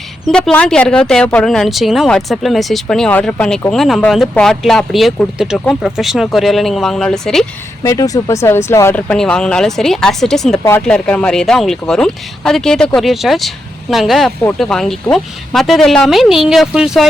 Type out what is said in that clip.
இந்த பிளான்ட் யாருக்காவது தேவைப்படும்னு நினச்சிங்கன்னா வாட்ஸ்அப்பில் மெசேஜ் பண்ணி ஆர்டர் பண்ணிக்கோங்க. நம்ம வந்து பாட்டில் அப்படியே கொடுத்துட்ருக்கோம். ப்ரொஃபஷனல் கொரியரில் நீங்கள் வாங்கினாலும் சரி, மேட்டூர் சூப்பர் சர்வீஸில் ஆர்டர் பண்ணி வாங்கினாலும் சரி, as it is இந்த பாட்டில் இருக்கிற மாதிரியே தான் உங்களுக்கு வரும். அதுக்கேற்ற கொரியர் சார்ஜ் நாங்கள் போட்டு வாங்கிக்குவோம். மற்றது எல்லாமே நீங்கள் ஃபுல் சாயில்.